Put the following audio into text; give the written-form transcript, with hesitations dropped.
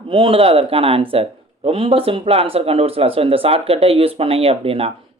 3 தான் அதற்கான ஆன்சர். ரொம்ப சிம்பிளாக ஆன்சர் கண்டுபிடிச்சலாம். ஸோ இந்த ஷார்ட்கட்டை யூஸ் பண்ணீங்க அப்படின்னா.